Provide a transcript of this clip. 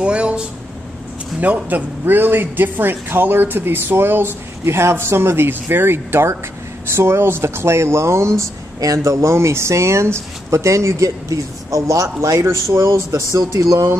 Soils. Note the really different color to these soils. You have some of these very dark soils, the clay loams and the loamy sands, but then you get these a lot lighter soils, the silty loam.